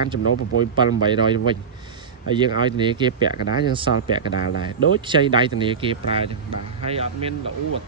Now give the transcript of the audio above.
ចំណូល6 7 800វិញហើយយើងឲ្យធនាគារពាក់កណ្ដាលយើងសល់ពាក់កណ្ដាលដែរដូចខ្ចីដៃធនាគារប្រើចឹងបាទហើយអត់មានល្អូ។